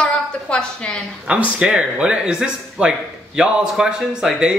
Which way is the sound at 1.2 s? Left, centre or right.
Centre.